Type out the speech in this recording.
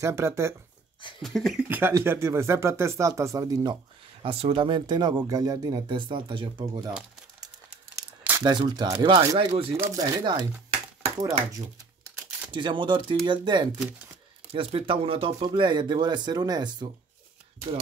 Sempre a te. Gagliardini, sempre a testa alta, stavo di no. Assolutamente no, con Gagliardini a testa alta c'è poco da esultare. Vai, vai così, va bene, dai. Coraggio. Ci siamo torti via il dente. Mi aspettavo una top play e devo essere onesto. Però.